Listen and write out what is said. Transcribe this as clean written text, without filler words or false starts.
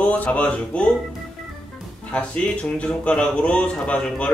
잡아주고 다시 중지 손가락으로 잡아준 거를.